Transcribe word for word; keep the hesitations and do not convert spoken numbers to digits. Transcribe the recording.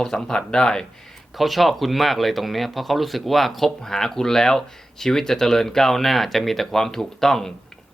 สัมผัสได้ เขาชอบคุณมากเลยตรงนี้เพราะเขารู้สึกว่าคบหาคุณแล้ว ชีวิตจะเจริญก้าวหน้าจะมีแต่ความถูกต้อง